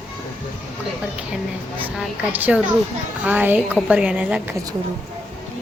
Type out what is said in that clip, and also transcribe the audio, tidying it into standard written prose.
कोपरखैरण्याचा गजरूप हा आहे, कोपरखैरण्याचा गजरूप.